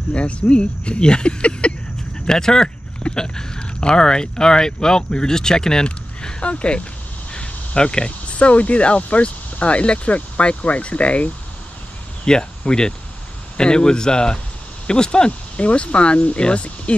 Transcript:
That's me. Yeah, that's her. All right, all right. Well, we were just checking in. Okay. Okay. So we did our first electric bike ride today. Yeah, we did. And it was fun. It was fun. It was